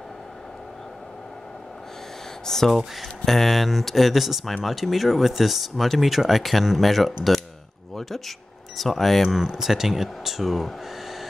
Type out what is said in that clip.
So, and this is my multimeter. With this multimeter I can measure the voltage. So I am setting it to